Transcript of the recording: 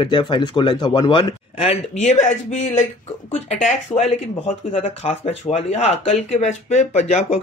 करते हैं। Final score line था 1-1। एंड ये मैच भी लाइक कुछ अटैक्स हुआ है लेकिन बहुत कुछ ज्यादा खास मैच हुआ नहीं। हाँ, कल के मैच पे पंजाब का।